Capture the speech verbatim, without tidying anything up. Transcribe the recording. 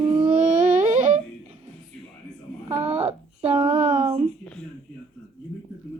Adam.